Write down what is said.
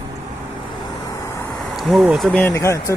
因为我这边你看这。